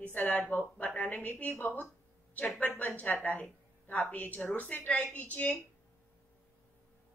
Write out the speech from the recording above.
ये सलाद बनाने में भी बहुत झटपट बन जाता है, तो आप ये जरूर से ट्राई कीजिए।